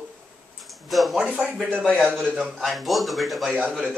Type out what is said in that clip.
The modified Viterbi algorithm and both the Viterbi algorithm